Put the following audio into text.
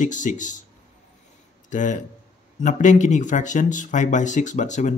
6 6. Te na pdeng kine ki fractions 5 by 6 bad 7.